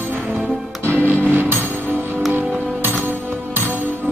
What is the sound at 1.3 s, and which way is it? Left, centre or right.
Music, right.